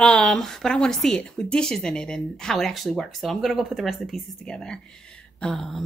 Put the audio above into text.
But I want to see it with dishes in it and how it actually works. So I'm going to go put the rest of the pieces together.